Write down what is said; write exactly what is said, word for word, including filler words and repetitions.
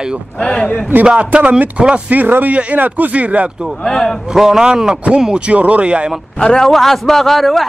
Dhibaatada mid kula sii rabiyo inaad ku sii raagto, roonaanna kuu muujiyo roorayaa iman. Arre waxaas baaqaane.